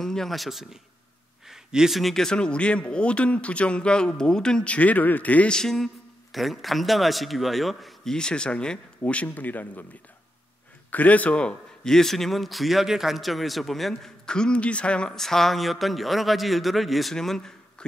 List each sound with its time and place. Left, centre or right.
0.0 s a man's voice: centre
1.5 s a sound: centre
2.0 s speech: centre
2.2 s speech: centre
4.6 s speech: left
5.5 s music: centre
6.3 s speech: centre
8.1 s speech: centre
9.3 s speech: left
10.9 s a man's voice: left
11.9 s speech: centre
14.2 s speech: centre
15.1 s speech: centre